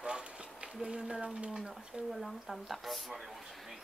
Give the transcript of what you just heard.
Ganyan na lang muna kasi walang Tampax.